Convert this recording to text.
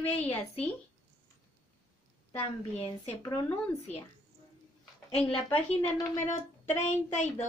Y así también se pronuncia. En la página número 32.